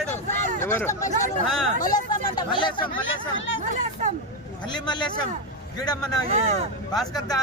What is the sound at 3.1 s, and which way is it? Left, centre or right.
Speech, left.